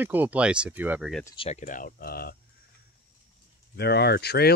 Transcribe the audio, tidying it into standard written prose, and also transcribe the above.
Cool place if you ever get to check it out. There are trails.